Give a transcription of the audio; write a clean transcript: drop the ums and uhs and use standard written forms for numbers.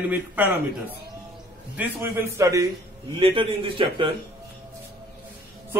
Dynamic parameters. This we will study later in this chapter. So